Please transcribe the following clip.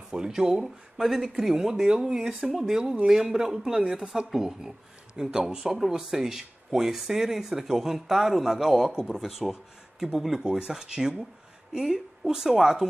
Folha de ouro, mas ele cria um modelo e esse modelo lembra o planeta Saturno. Então, só para vocês conhecerem, esse daqui é o Hantaro Nagaoka, o professor que publicou esse artigo, e o seu átomo